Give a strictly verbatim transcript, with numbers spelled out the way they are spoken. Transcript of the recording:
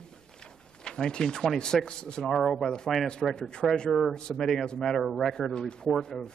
nineteen twenty-six is an R O by the Finance Director Treasurer, submitting as a matter of record a report of